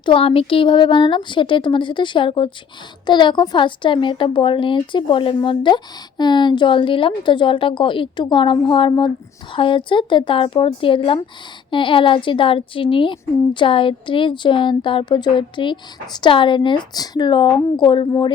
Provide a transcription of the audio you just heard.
তো আমি কীভাবে বানালাম সেটাই তোমাদের সাথে শেয়ার করছি। তো দেখো, ফার্স্টে আমি একটা বল নিয়েছি, বলের মধ্যে জল দিলাম। তো জলটা একটু গরম হওয়ার মধ্যে হয়েছে, তো তারপর দিয়ে দিলাম এলাচি, দারচিনি, জায়ত্রী, তারপর জয়ত্রী, star anise, long, গোলমরিচ।